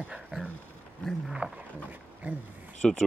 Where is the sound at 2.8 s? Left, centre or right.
Centre.